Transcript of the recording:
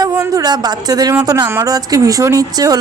বন্ধুরা, বাচ্চাদের মতন আমারও আজকে ভীষণ ইচ্ছে হলো।